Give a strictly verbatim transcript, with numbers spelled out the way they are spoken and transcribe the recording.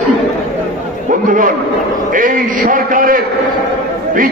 বন্ধুগণ, এই সরকারের।